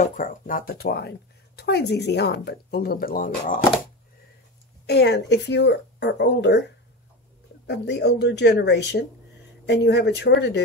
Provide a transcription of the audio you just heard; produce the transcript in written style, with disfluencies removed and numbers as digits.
Velcro, not the twine. Twine's easy on, but a little bit longer off. And if you are older, of the older generation, and you have a chore to do,